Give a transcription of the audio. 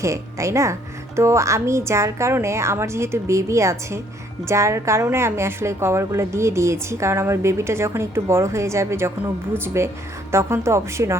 তাই না? তো আমি যার কারণে, আমার যেহেতু বেবি আছে, যার কারণে আমি আসলে এই কভারগুলো দিয়ে দিয়েছি। কারণ আমার বেবিটা যখন একটু বড় হয়ে যাবে, যখন ও বুঝবে, তখন তো অবশ্যই।